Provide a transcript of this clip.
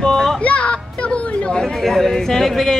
Po. La, nahulog. Siya nagbigay.